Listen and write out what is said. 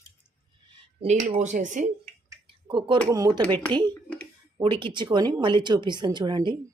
నీళ్ళు పోసేసి కుక్కర్కు మూత పెట్టి ఉడికించుకొని మళ్ళీ చూపిస్తాను చూడండి.